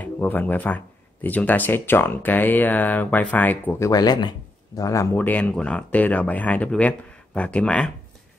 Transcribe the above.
Vô phần Wi-Fi thì chúng ta sẽ chọn cái Wi-Fi của cái wireless này, đó là model của nó TR72WF và cái mã.